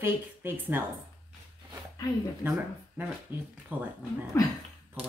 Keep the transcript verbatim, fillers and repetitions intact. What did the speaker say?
Fake, fake smells. How you get this Remember, remember, you pull it like that. Pull it.